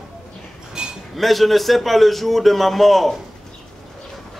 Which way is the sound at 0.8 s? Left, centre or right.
Centre.